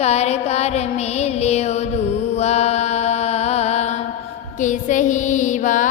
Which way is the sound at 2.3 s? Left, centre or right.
Left.